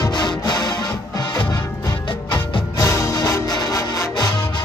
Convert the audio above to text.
(no speech)